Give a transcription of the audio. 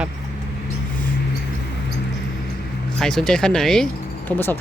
ใครสนใจคันไหนโทรมาสอบ